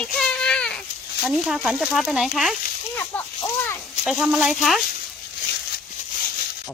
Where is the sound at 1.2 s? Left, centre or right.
Centre.